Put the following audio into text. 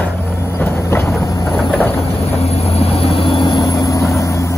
(no speech)